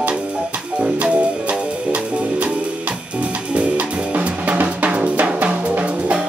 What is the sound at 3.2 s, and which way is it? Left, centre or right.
Drum kit, right.